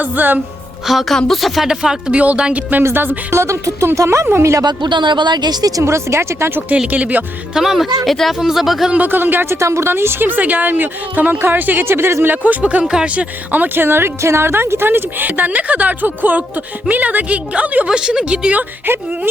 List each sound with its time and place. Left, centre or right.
0.0 s a woman's voice: right
0.9 s speech: centre
1.6 s a woman's voice: centre; by 3.3 s right
3.3 s speech: right
5.8 s speech: right
6.9 s speech: right
7.5 s speech: centre
8.9 s a woman's voice: right
9.6 s a woman's voice: right
12.5 s speech: right
12.8 s speech: centre
13.5 s a woman's voice: right
17.8 s speech: centre
18.9 s a woman's voice: right